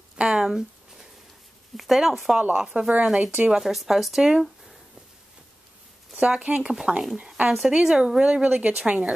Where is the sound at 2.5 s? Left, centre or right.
Centre.